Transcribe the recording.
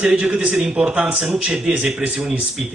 Înțelege cât este de important să nu cedeze presiunii ispitei.